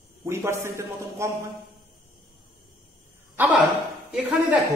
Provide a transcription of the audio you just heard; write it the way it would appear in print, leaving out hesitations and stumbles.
20%-এর মতন কম হয়। আবার এখানে দেখো।